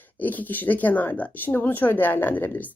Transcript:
İki kişi de kenarda. Şimdi bunu şöyle değerlendirebiliriz.